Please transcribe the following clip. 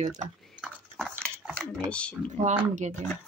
Ve şimdi. Puan mı geliyor?